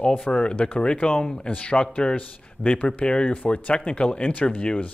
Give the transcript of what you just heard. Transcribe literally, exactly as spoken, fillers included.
Offer the curriculum, instructors, they prepare you for technical interviews.